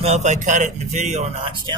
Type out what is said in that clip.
Don't know if I cut it in the video or not. Stand.